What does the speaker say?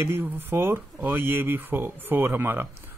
भी 4 और ये भी 4 हमारा।